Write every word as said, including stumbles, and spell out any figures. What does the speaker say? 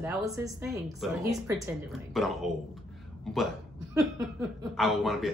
That was his thing. So he's pretending right now. But I'm old. But I would want to be.